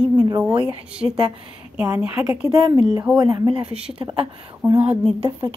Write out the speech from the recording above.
من روايح الشتاء، يعني حاجة كده من اللي هو نعملها في الشتاء بقى ونقعد نتدفى.